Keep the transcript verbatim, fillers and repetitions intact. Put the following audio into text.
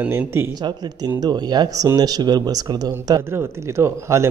ನನ್ನ ಹೆಂಡತಿ ಚಾಕ್ಲೇಟ್ ತಿಂದು ಯಾಕೆ ಸುಮ್ಮನೆ ಶುಗರ್ ಬರ್ಸ್ಕೊಳ್ಳೋದು ಅಂತ ಭದ್ರಾವತಿಲಿರೋ ಹಾಲೆ.